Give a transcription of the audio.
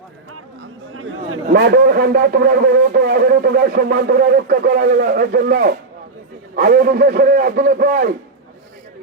মাঠের খান্দা তোমরা গরু, দয়া করে তোমরা সম্মান তোমরা রক্ষা করার জন্য আমি বিশেষ করে আব্দুল ভাই।